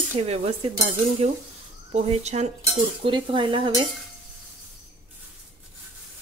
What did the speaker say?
हे व्यवस्थित भाजून घेऊ. पोहे छान कुरकुरीत व्हायला हवे.